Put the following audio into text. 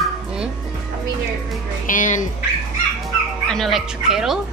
And an electric kettle.